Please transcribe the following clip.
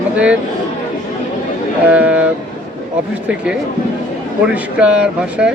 আমাদের অফিস থেকে পরিষ্কার ভাষায়।